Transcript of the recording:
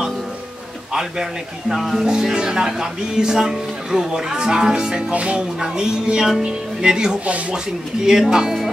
Al verle quitarse la camisa, ruborizarse como una niña, le dijo con voz inquieta: